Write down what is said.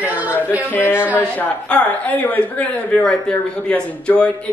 They're camera shy. All right, anyways, we're going to end the video right there. We hope you guys enjoyed. If